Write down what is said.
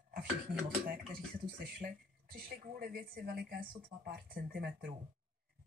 A všichni hosté, kteří se tu sešli, přišli kvůli věci veliké sotva pár centimetrů.